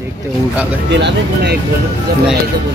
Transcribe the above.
देखते हैं ऊँट आ गए। दिला दे तुम्हें एक बोलो। नहीं।